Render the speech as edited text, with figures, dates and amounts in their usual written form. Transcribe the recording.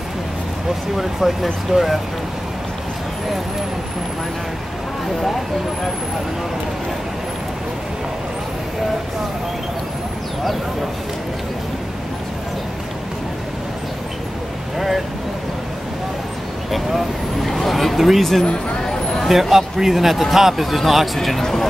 We'll see what it's like next door after. Where next door? Mine are. A lot of fish. All right. The reason they're up breathing at the top is there's no oxygen in the water.